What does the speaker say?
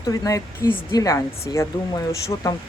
На якійсь ділянці. Я думаю, що там.